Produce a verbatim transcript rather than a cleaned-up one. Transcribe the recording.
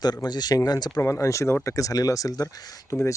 तर म्हणजे शेंगांचं प्रमाण ऐंशी नव्वद टक्के झालेलं असेल तर तुम्ही त्याच्या.